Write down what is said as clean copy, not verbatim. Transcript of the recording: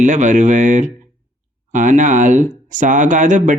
வருவர். ஆனால் சாகாதபடி.